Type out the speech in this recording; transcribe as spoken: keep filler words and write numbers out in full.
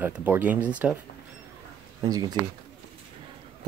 Like the board games and stuff. As you can see.